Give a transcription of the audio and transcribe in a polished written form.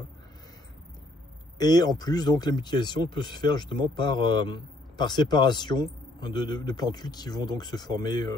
Et en plus, donc, la multiplication peut se faire justement par séparation de plantules qui vont donc se former.